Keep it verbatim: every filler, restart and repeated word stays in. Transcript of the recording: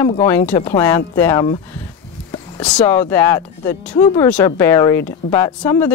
I'm going to plant them so that the tubers are buried, but some of the